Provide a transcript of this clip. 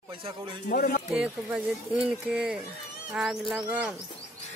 1 बजे दिन के आग लगल।